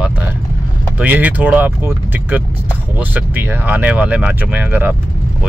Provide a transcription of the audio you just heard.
आता है। तो यही थोड़ा आपको दिक्कत हो सकती है आने वाले मैचों में अगर आप।